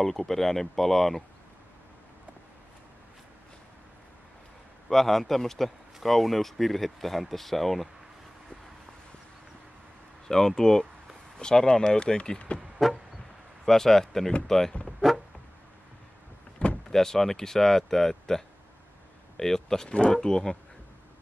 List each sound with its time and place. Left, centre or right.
0.0 s speech: centre
4.8 s speech: centre
10.2 s speech: centre
12.5 s speech: left
13.7 s speech: centre
15.0 s a sound: centre
16.6 s vehicle: left
16.9 s speech: centre
19.9 s speech: left